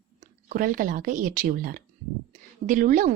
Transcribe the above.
குறள்களாக இயற்றியுள்ளார். இதில் உள்ள